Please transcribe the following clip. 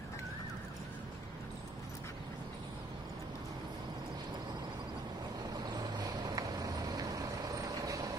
(no speech)